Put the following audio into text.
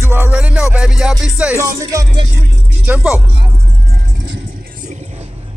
You already know, baby. Y'all be safe. 10-4.